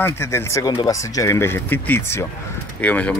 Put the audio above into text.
Del secondo passeggero invece è fittizio, io mi sono